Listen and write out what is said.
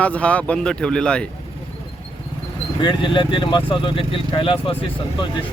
आज हा बंद ठेवलेला आहे. बीड जिल्ह्यातील मस्साजोग येथील कैलासवासी संतोष.